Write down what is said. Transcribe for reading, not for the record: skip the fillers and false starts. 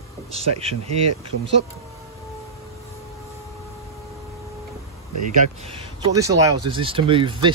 Section here comes up. There you go. So what this allows us is to move this